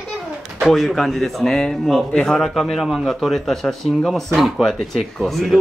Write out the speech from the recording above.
こういう感じですね。もう江原カメラマンが撮れた写真がもうすぐにこうやってチェックをする。